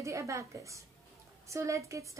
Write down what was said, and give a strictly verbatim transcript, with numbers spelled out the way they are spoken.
The abacus. So let's get started.